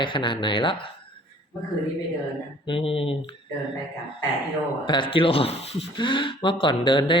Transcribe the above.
ขนาดไหนละ เมื่อคืนนี้ไปเดินนะ อืม เดินไปกลับ8 กิโลอะ 8 กิโล เมื่อก่อนเดินได้